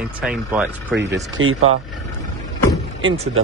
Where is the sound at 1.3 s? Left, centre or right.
Right.